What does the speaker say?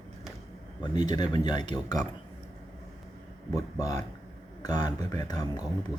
วันนี้จะได้บรรยายเกี่ยวกับ บทบาทการเผยแผ่ธรรมของหลวงปู่